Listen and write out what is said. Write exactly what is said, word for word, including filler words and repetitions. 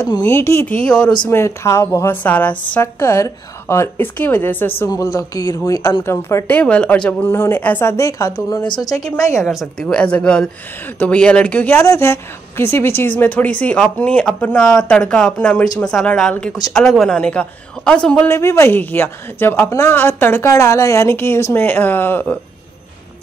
मीठी थी और उसमें था बहुत सारा शक्कर और इसकी वजह से सुम्बुल तौकीर हुई अनकंफर्टेबल। और जब उन्होंने ऐसा देखा तो उन्होंने सोचा कि मैं क्या कर सकती हूँ as a girl. तो भैया लड़कियों की आदत है किसी भी चीज़ में थोड़ी सी अपनी अपना तड़का, अपना मिर्च मसाला डाल के कुछ अलग बनाने का, और सुम्बुल ने भी वही किया। जब अपना तड़का डाला यानी कि उसमें आ,